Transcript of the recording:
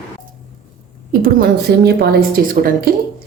ఇప్పుడు మనం సేమియా పాలైస్ చేసుకోవడానికి